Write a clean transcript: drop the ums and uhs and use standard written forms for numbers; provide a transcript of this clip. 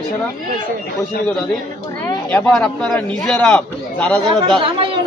না কইছে গো দাদি? এবার আপনারা নিজেরা যারা যারা।